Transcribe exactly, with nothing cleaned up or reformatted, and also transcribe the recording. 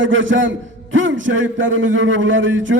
Göçen tüm şehitlerimizin ruhları için.